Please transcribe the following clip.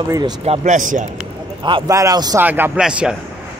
Readers, God bless you. Right outside, God bless you.